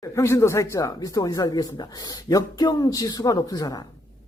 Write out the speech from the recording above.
평신도 사역자 미스터 원 인사드리겠습니다. 역경지수가 높은 사람.